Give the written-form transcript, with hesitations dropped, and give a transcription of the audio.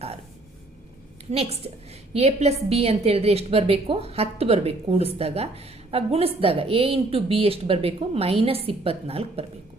6. Next A plus B ಅಂತ ಹೇಳಿದ್ರೆ ಎಷ್ಟು ಬರಬೇಕು? 10 ಬರಬೇಕು ಕೂಡಿಸಿದಾಗ. ಗುಣಿಸಿದಾಗ A into B ಎಷ್ಟು ಬರಬೇಕು? ಮೈನಸ್ 24 ಬರಬೇಕು.